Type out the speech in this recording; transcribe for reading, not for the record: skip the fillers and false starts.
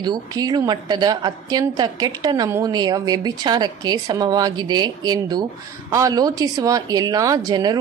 ಇದು ಕೀಳುಮಟ್ಟದ ಅತ್ಯಂತ ಕೆಟ್ಟ ನಮೂನೆಯ ವ್ಯಭಿಚಾರಕ್ಕೆ ಸಮವಾಗಿದೆ ಎಂದು ಆಲೋಚಿಸುವ ಎಲ್ಲ ಜನರು.